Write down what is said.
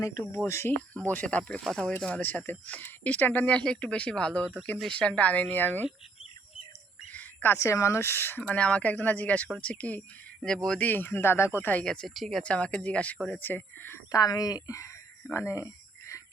একটু বসি, বসে তারপরে কথা বলি তোমাদের সাথে। স্ট্যান্ডটা নিয়ে আসলে একটু বেশি ভালো হতো, কিন্তু স্ট্যান্ডটা আনিনি আমি। কাছের মানুষ মানে আমাকে একজনা জিজ্ঞাসা করছে কি যে বৌদি দাদা কোথায় গেছে, ঠিক আছে, আমাকে জিজ্ঞাসা করেছে। তা আমি মানে।